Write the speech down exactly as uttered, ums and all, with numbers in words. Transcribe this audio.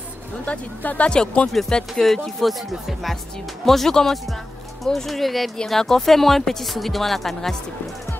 Donc toi, tu, toi, toi, tu es contre le fait que tu faut le faire. Masturber. Bonjour, comment tu vas? Bonjour, je vais bien. D'accord, fais-moi un petit sourire devant la caméra, s'il te plaît.